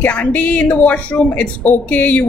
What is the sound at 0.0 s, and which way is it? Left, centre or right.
Speech, left.